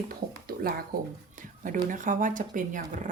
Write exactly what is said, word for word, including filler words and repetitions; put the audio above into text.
สิบหก ตุลาคม มาดูนะคะว่าจะเป็นอย่างไร